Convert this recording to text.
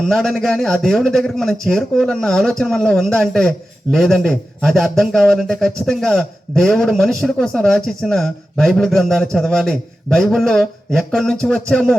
ఉన్నాడని కానీ ఆ దేవుని దగ్గరికి మనం చేరుకోవాలన్న ఆలోచన మనలో ఉందా అంటే లేదండి. అది అర్థం కావాలంటే ఖచ్చితంగా దేవుడు మనుషుల కోసం రాసిచ్చిన బైబిల్ గ్రంథాన్ని చదవాలి. బైబిల్లో ఎక్కడి నుంచి వచ్చాము?